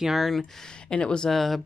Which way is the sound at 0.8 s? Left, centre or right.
Centre.